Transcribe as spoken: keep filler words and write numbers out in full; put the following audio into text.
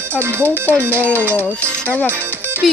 Abhopan Molovo.